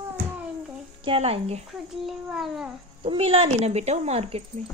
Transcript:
क्या लाएंगे? खुजली वाला। तो मिला नहीं ना बेटा वो मार्केट में।